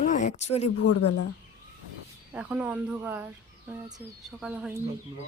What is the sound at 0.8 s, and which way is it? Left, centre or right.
Speech, left.